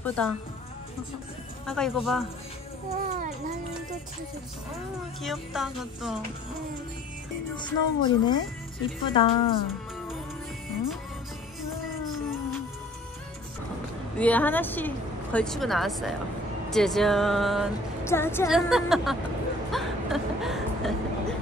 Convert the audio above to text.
예쁘다. 아가 이거 봐. 와, 나는 또 찾았어. 귀엽다 그것도. Snowball이네. 이쁘다. 응? 위에 하나씩 걸치고 나왔어요. 짜잔. 짜잔.